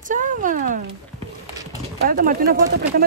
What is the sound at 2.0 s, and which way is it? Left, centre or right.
Speech, right.